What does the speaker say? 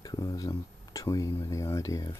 Because I'm toying with the idea of